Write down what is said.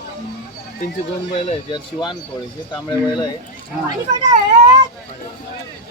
त्यांची दोन बैल आहे, जर्सी वान थोडेसे तांबडे बैल आहे.